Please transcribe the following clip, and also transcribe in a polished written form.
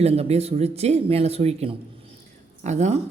அப்படியே சுழித்து மேலே சுழிக்கணும். அதான்.